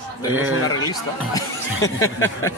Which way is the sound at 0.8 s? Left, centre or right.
Centre.